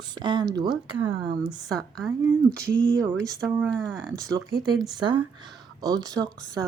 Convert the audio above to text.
And welcome sa ING Restaurant located sa Old Souk sa.